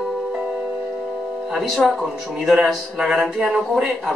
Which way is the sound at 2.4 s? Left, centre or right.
Centre.